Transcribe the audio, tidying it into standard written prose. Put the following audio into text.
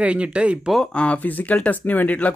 കഴിഞ്ഞിട്ട് ഇപ്പോൾ ഫിസിക്കൽ ടെസ്റ്റിന് വേണ്ടിയിട്ടുള്ള